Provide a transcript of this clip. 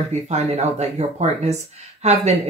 Be finding out that your partners have been